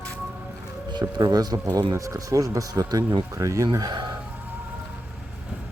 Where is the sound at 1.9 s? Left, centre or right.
Right.